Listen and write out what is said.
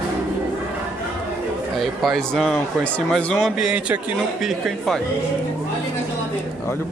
Aí, paizão, conheci mais um ambiente aqui no Pica, hein, pai? Olha o